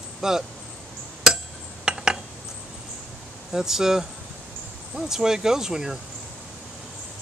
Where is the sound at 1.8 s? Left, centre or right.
Centre.